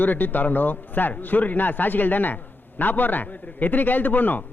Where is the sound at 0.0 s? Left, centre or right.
Left.